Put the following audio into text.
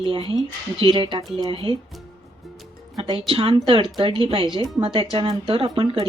आहे, जिरे टाकले आहेत. आता ही छान तडतडली पाहिजे, मग त्याच्यानंतर आपण कढी.